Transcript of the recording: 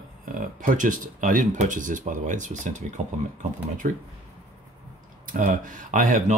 purchased, I didn't purchase this, by the way, this was sent to me complimentary. I have not.